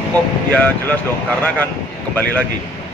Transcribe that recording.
Oh ya jelas dong, karena kan kembali lagi.